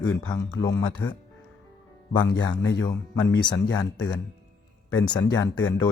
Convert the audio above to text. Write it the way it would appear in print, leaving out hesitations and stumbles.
อื่นพังลงมาเถอะ บางอย่างนะโยมมันมีสัญญาณเตือน เป็นสัญญาณเตือนโดย